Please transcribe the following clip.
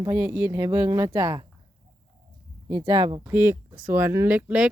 พ่อใหญ่อีทให้เบิ่งเนาะจ้า นี่จ้าบักพริกสวนเล็กๆ